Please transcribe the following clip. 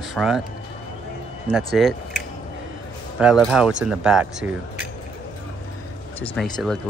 Front, and that's it. But I love how it's in the back too. It just makes it look a